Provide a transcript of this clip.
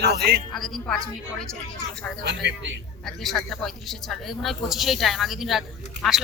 আগের দিন 5 মিনিট পরেই ছেড়ে দিয়েছিল 10:30টায়, আজকে 7:35-এ ছাড়লো। এই মনে হয় 25-এই টাইম। আগের দিন রাত আসলাম।